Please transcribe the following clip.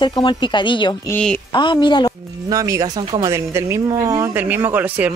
Hacer como el picadillo. Y, ah, míralo. No, amiga, son como del mismo color, sí, del